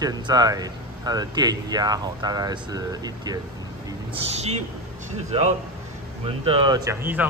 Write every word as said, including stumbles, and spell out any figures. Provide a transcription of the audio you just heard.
现在它的电压哈大概是一点零七五，其实只要我们的讲义上。